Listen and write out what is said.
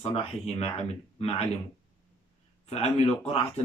صلاحه ما علموا، فعملوا قرعة.